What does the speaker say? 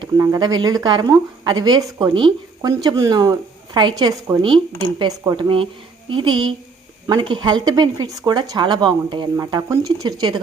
పెట్టుకున్నాం కదా వెల్లుల్లి కారము, అది వేసుకొని కొంచెం ఫ్రై చేసుకొని దింపేసుకోవటమే. ఇది మనకి హెల్త్ బెనిఫిట్స్ కూడా చాలా బాగుంటాయి అన్నమాట. కొంచెం చిరుచేదుగా.